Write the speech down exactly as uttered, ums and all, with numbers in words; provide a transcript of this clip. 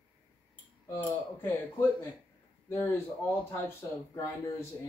Uh, okay, equipment. There is all types of grinders.